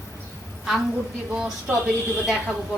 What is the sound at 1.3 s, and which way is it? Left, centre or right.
Speech, centre.